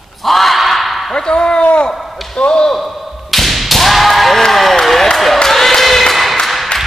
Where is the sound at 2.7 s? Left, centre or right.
Centre.